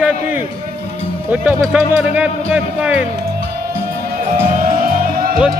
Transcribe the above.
VIP untuk bersama dengan pemain-pemain.